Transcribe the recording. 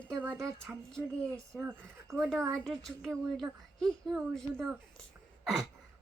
때마다 잔소리했어요. 그러다 아주 춥게 울다 히히 웃으며.